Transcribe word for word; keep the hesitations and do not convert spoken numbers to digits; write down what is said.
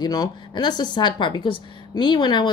You know, and that's the sad part, because me, when I was